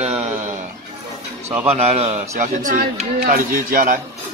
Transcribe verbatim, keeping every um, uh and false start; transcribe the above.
呃，炒饭来了，谁要先吃？大力姐姐来。